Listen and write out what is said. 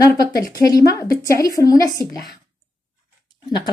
نربط الكلمة بالتعريف المناسب لها. نقرأ.